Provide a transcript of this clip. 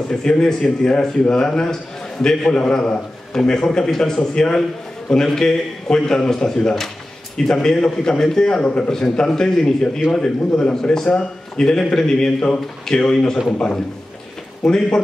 Asociaciones y entidades ciudadanas de Fuenlabrada, el mejor capital social con el que cuenta nuestra ciudad. Y también, lógicamente, a los representantes de iniciativas del mundo de la empresa y del emprendimiento que hoy nos acompañan. Una